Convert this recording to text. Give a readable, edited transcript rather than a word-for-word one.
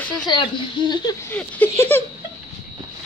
Så ser jeg.